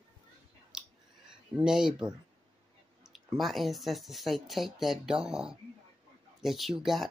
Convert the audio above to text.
Neighbor, my ancestors say take that doll that you got.